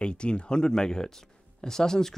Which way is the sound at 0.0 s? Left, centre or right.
Left.